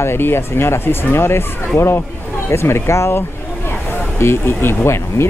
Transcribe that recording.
Señoras y señores, puro es mercado. Y bueno, miren.